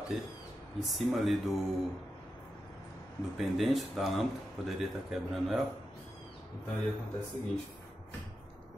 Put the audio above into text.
Em cima ali do pendente da lâmpada, poderia estar quebrando ela. Então aí acontece o seguinte.